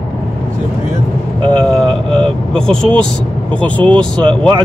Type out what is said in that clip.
Всем привет. بخصوص وعد.